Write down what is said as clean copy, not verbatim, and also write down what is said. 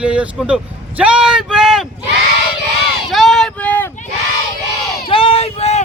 తెలియజేసుకుంటూ జై భీమ్, జై భీమ్, జై భీమ్.